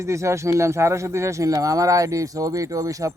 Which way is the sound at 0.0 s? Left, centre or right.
Right.